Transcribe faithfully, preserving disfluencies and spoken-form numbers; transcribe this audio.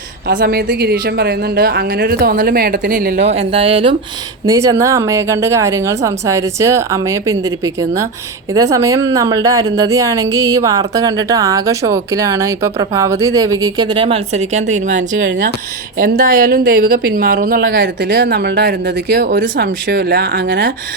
ആ സമയത്ത് ഗിരീഷൻ പറയുന്നുണ്ട്, അങ്ങനെ ഒരു തോന്നൽ മേഡത്തിനില്ലല്ലോ, എന്തായാലും നീ ചെന്ന് അമ്മയെ കണ്ട് കാര്യങ്ങൾ സംസാരിച്ച് അമ്മയെ പിന്തിരിപ്പിക്കുന്നു. ഇതേ സമയം നമ്മളുടെ അരുന്ധതിയാണെങ്കിൽ ഈ വാർത്ത കണ്ടിട്ട് ആകെ ഷോക്കിലാണ്. ഇപ്പോൾ പ്രഭാവതി ദേവികയ്ക്കെതിരെ മത്സരിക്കാൻ തീരുമാനിച്ചു കഴിഞ്ഞാൽ എന്തായാലും ദേവിക പിന്മാറും എന്നുള്ള കാര്യത്തിൽ നമ്മളുടെ അരുന്ധതിക്ക് ഒരു സംശയവുമില്ല. അങ്ങനെ.